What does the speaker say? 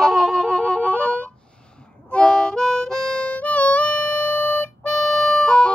(no speech)